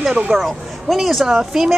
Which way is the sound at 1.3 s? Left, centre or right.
Centre.